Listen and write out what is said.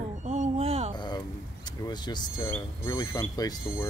Oh, wow. It was just a really fun place to work.